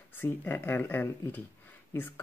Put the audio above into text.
CALLED is.